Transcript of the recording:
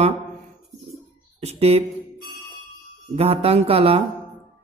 Step, घातांकाला.